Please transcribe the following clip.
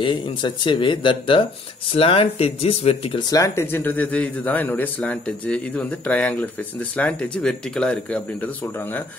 In such a way that the slant edge is vertical. Slant edgeன்றது இது, இதுதான் என்னுடைய slant edge. இது வந்து triangular face. இந்த slant edge vertical இருக்கு அப்படின்றது சொல்றாங்க.